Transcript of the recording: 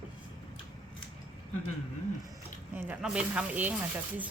อื้อหือ นี่จ้ะ น้องเบนทำเองนะจ๊ะ ตี้